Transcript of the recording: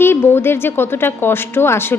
বউদের যে কতটা কষ্ট আসলে।